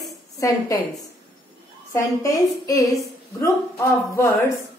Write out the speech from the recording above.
Sentence. Sentence is group of words.